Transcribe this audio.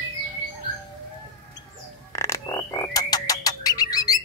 (no speech)